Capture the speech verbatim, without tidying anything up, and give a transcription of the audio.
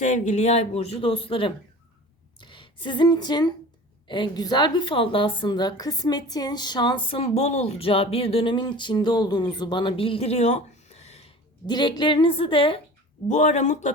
Sevgili Yay burcu dostlarım. Sizin için e, güzel bir falda aslında kısmetin, şansın bol olacağı bir dönemin içinde olduğunuzu bana bildiriyor. Dileklerinizi de bu ara mutlaka